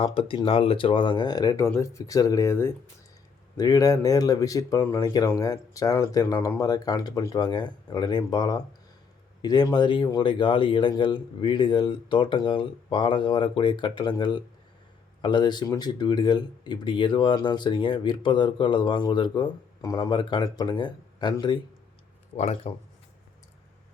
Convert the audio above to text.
44 லட்ச ரூபா தாங்க. ரேட்டு வந்து ஃபிக்ஸடு கிடையாது. இந்த வீடை நேரில் விசிட் பண்ணணும்னு நினைக்கிறவங்க சேனலை தேடி நான் நம்பரை கான்டாக்ட் பண்ணிட்டு வாங்க. என்னோடய நேம் பாலா. இதே மாதிரி உங்களுடைய காலி இடங்கள், வீடுகள், தோட்டங்கள், வாடகை வரக்கூடிய கட்டடங்கள் அல்லது சிமெண்ட் ஷீட் வீடுகள், இப்படி எதுவாக இருந்தாலும் சரிங்க, விற்பதற்கோ அல்லது வாங்குவதற்கோ நம்ம நம்பரை கான்டாக்ட் பண்ணுங்கள். நன்றி, வணக்கம்.